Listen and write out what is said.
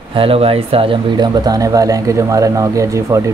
Hello guys, आज हम video में बताने वाले हैं कि जो हमारा Nokia G42।